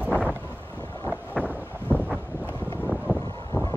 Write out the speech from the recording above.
(no speech)